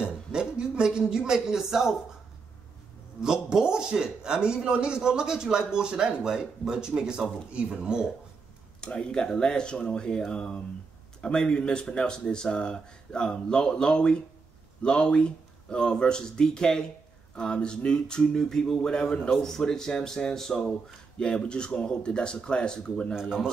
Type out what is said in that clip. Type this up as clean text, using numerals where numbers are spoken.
Nigga, you making yourself look bullshit. I mean, even though niggas gonna look at you like bullshit anyway, but you make yourself look even more. Like, you got the last joint on here. I may be mispronouncing this. Lowy versus DK. It's two new people, whatever. No footage, you know what I'm saying? So, yeah, we're just gonna hope that that's a classic or whatnot. You know.